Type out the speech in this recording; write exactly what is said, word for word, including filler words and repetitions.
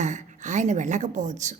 ఆయన వెళ్ళకపోవచ్చు.